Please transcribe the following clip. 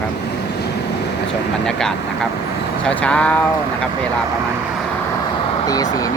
ครับ มาชมบรรยากาศนะครับ เช้าๆนะครับ เวลาประมาณ ตี 4